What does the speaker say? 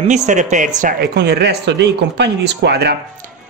Mister Persa e con il resto dei compagni di squadra.